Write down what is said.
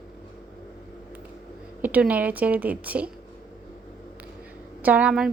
একটু নেড়ে চেড়ে দিচ্ছি। যারা আমার